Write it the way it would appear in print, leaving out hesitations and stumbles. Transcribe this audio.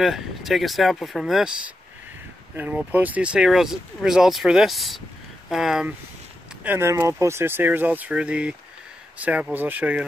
Take a sample from this, and we'll post the assay results for this, and then we'll post the assay results for the samples I'll show you in